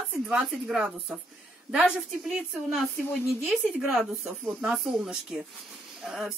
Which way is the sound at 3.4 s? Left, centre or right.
Centre.